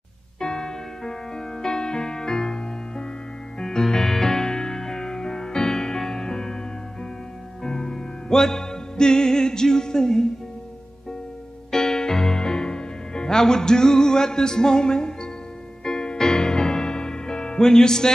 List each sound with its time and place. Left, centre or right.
0.4 s music: left
11.7 s music: centre